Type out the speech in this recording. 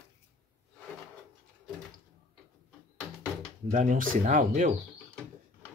Não dá nenhum sinal, meu.